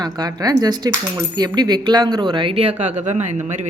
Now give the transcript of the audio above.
நான் காட்டுறேன். ஜஸ்ட் இப்போ உங்களுக்கு எப்படி வைக்கலாங்கிற ஒரு ஐடியாக்காக தான் நான் இந்த மாதிரி.